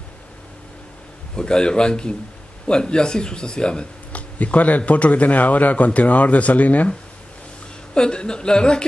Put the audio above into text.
Fue Calle Ranking. Bueno, y así sucesivamente. ¿Y cuál es el potro que tiene ahora, continuador de esa línea? Bueno, no, la verdad es que